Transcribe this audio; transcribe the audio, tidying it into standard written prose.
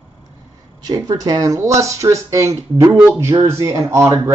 Jake Virtanen, Lustrous Ink, dual jersey and autograph.